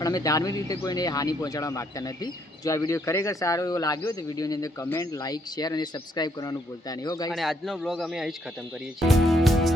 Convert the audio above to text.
પણ અમે ધાર્મિક રીતે કોઈને હાનિ પહોંચાડવા માંગતા નથી. જો આ વિડીયો ખરેખર સારો એવો લાગ્યો તો વિડીયોની અંદર comment, like, share અને સબસ્ક્રાઇબ કરવાનું ભૂલતા નહીં હો ગાઈસ. અને આજનો બ્લોગ અમે અહીં જ ખતમ કરીએ છીએ.